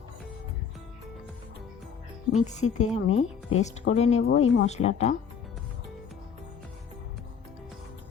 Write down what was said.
মিক্সিতে আমি পেস্ট করে নেব এই মশলাটা।